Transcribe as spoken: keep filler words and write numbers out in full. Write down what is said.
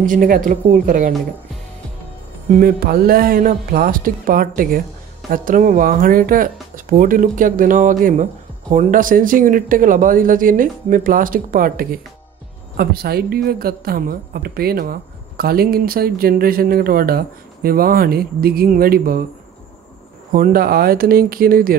Engine එක ඇතුළ cool කරගන්න එක. මේ පල්ලෙහා එන ප්ලාස්ටික් පාර්ට් එක ඇත්තටම වාහනයට ස්පෝටි ලුක් එකක් දෙනවා වගේම Honda sensing unit එක ලබා දීලා තියෙන්නේ මේ ප්ලාස්ටික් පාර්ට් එකේ. අපි සයිඩ් view එක ගත්තාම අපිට පේනවා කලින් ඉන්සයිට් ජෙනරේෂන් එකට වඩා මේ වාහනේ දිගින් වැඩි බව. Honda ආයතනයෙන් කියන විදියට.